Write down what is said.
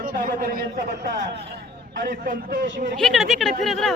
यांचा पत्ता आणि संतोष इकडे तिकडे फिरत राहा.